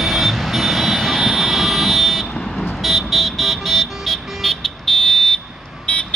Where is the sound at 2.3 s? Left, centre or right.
Centre.